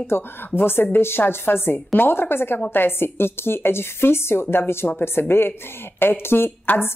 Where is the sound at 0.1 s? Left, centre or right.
Left.